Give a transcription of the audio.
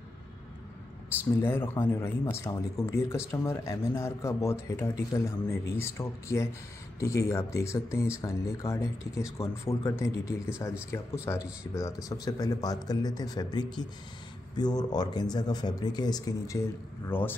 बिस्मिल्लाहिर्रहमानिर्रहीम, अस्सलाम वालेकुम dear customer. MNR का बहुत हिट आर्टिकल हमने रीस्टॉक किया है, ठीक है। ये आप देख सकते हैं, इसका इनले कार्ड है, ठीक है। इसको अनफोल्ड करते हैं डिटेल के साथ, इसकी आपको सारी चीज़ें बताते हैं। सबसे पहले बात कर लेते हैं फैब्रिक की। प्योर ऑर्गेन्जा का फैब्रिक है, इसके नीचे रॉ।